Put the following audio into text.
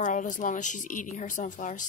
World as long as she's eating her sunflower.